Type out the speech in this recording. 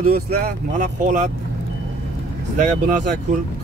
Do'stlar, mana holat. Sizlarga bu narsa.